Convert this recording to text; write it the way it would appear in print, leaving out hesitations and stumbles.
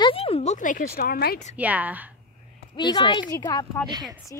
Doesn't even look like a storm, right? Yeah. You guys, you probably can't see.